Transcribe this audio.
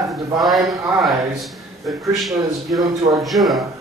The divine eyes that Krishna is giving to Arjuna.